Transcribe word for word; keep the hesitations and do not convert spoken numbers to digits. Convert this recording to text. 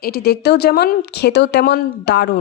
এটি দেখতেও যেমন, খেতেও তেমন দারুণ।